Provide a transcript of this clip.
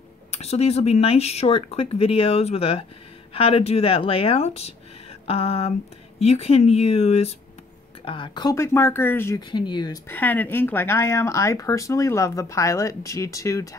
So these will be nice, short, quick videos with a how to do that layout. You can use Copic markers, you can use pen and ink like I am. I personally love the Pilot G2